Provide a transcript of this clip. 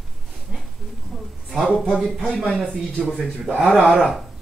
4 곱하기 파이 마이너스 2 제곱센티미터. 알아, 알아.